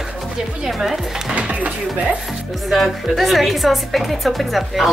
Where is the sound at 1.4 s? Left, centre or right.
Right.